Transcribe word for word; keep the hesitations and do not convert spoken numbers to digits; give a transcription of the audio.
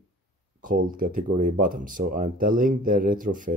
called category bottom. So I'm telling the Retrofit.